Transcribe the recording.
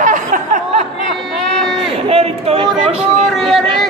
Erik, to mi pošli. Buri, Erik!